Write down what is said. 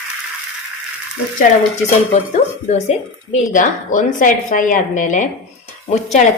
ಮುಚ್ಚಳ ಮುಚ್ಚಿ ಸ್ವಲ್ಪ ಹೊತ್ತು ದೋಸೆ. ಈಗ ಒಂದು ಸೈಡ್ ಫ್ರೈ ಆದಮೇಲೆ ಮುಚ್ಚಳ.